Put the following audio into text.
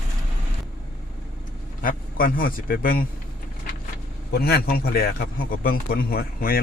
ครับก่อนเฮาสิไปเบิ่ง ผลงานของพ่อแหล่ครับเฮาก็เบิ่งผลหวย